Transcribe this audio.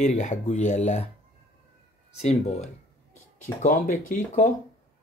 Bakeeriga xaguu yaalaa? Simple. Kikombe kiko.